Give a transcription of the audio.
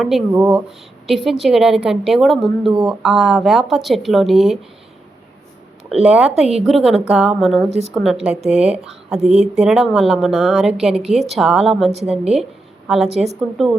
Morning tiffin చేయడానికంటే కూడా ముందు ఆ వేప చెట్టులోని లేత ఇగురు కనుక మనం తీసుకున్నట్లయితే అది తినడం వల్ల మన ఆరోగ్యానికి చాలా మంచిదండి. అలా చేసుకుంటూ.